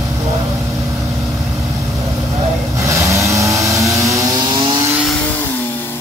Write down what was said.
Buono. Vai.